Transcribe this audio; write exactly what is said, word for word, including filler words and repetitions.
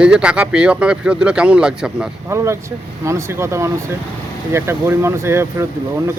এই যে টাকা পেয়েও আপনাকে ফেরত দিল, কেমন লাগছে আপনার? ভালো লাগছে, মানসিকতা মানুষের, এই যে একটা গরিব মানুষ এভাবে ফেরত দিল, অন্য।